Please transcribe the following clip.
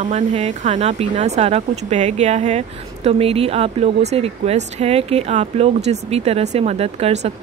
सामान है, खाना पीना सारा कुछ बह गया है। तो मेरी आप लोगों से रिक्वेस्ट है कि आप लोग जिस भी तरह से मदद कर सकते।